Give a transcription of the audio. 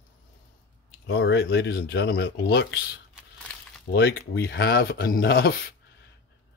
All right, ladies and gentlemen, it looks like we have enough.